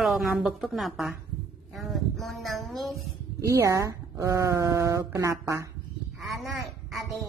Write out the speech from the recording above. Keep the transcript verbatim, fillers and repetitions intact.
Kalau ngambek tuh kenapa? Yang mau nangis. Iya, eh, kenapa? Karena ada.